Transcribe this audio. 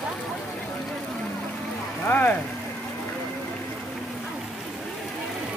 Nai.